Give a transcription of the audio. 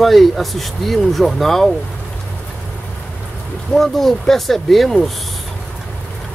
Vai assistir um jornal e quando percebemos